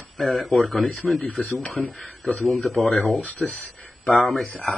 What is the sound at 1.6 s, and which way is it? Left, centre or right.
Speech, left.